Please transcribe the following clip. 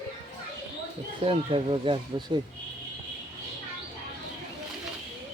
দেখছেন, তারপর গাছ বসে।